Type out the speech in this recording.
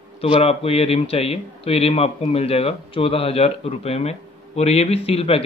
तो अगर आपको ये रिम चाहिए तो ये रिम आपको मिल जाएगा 14,000 रुपये में, और ये भी सील पैक।